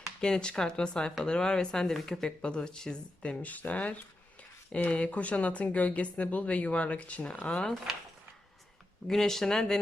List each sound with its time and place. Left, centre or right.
0.2 s speech: centre
2.4 s speech: centre
3.4 s speech: left
9.0 s speech: centre